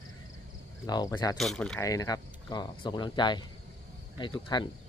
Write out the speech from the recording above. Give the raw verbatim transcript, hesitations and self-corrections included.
เราประชาชนคนไทยนะครับ ก็ส่งกำลังใจ ให้ทุกท่าน